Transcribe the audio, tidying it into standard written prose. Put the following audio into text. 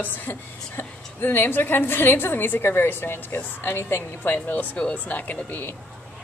The names of the music are very strange because anything you play in middle school is not going to be.